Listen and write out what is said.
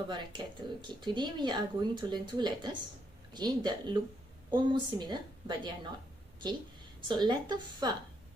Wabarakatuh. Okay, today we are going to learn two letters, okay, that look almost similar, but they are not. Okay, so letter Fa.